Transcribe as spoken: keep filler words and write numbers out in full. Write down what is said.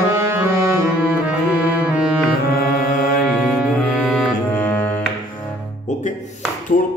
Okay, થોડું.